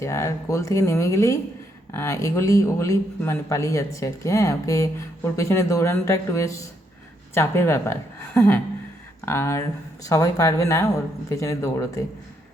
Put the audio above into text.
আর কোল থেকে নেমে গেলেই এগোলি ওগলি মানে পালিয়ে যাচ্ছে আর কি। হ্যাঁ, ওকে ওর পেছনে দৌড়ানোটা একটু বেশ চাপের ব্যাপার। হ্যাঁ, আর সবাই পারবে না ওর পেছনে দৌড়োতে।